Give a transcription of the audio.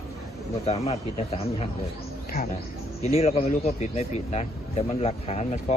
มันสามารถผิดในสามอย่างเลย ครับ นะทีนี้เราก็ไม่รู้เขาผิดไม่ผิดนะแต่มันหลักฐานมันฟ้อง